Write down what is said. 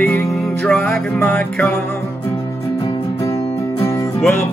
Driving my car. Well,